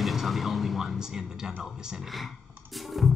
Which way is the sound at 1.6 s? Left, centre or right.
Centre.